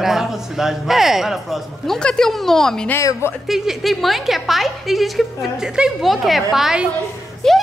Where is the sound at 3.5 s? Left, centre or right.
Centre.